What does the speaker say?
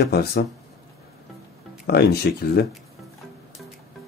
Yaparsam aynı şekilde.